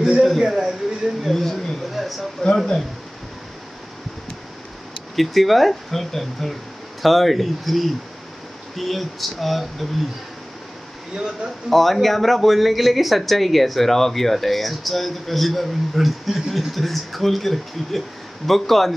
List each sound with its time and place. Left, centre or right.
0.4 s a man's voice: centre
1.2 s speech: centre
2.4 s speech: centre
5.1 s speech: centre
11.1 s a man's voice: centre
11.7 s speech: centre